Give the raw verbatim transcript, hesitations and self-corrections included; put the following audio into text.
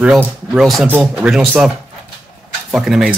Real, real simple, original stuff. Fucking amazing.